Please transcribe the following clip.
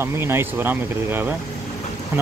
Humming noise வராமல் இருக்கிறதுக்காக. அந்த